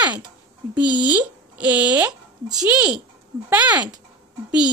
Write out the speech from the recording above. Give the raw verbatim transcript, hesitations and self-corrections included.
B A G, bag. B.